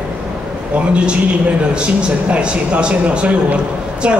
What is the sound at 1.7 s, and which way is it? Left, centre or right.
A woman's voice, right.